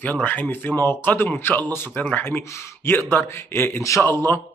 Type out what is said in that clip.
رحيمي فيما هو قادم، وان شاء الله سفيان رحيمي يقدر ان شاء الله.